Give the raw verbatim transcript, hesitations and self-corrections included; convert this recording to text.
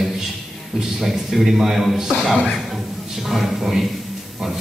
Which is like thirty miles south of Sakonnet Point on.